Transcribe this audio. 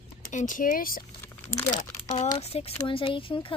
And here's the all 6 ones that you can color.